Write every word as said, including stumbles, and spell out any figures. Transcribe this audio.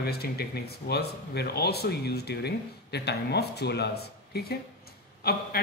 Harvesting techniques was were also used during the time of Cholas. ठीक है, अब।